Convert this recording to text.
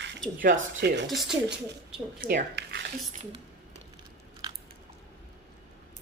Just two. Just two, two, two, two. Here. Just two.